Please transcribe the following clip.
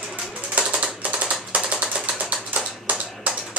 (no speech)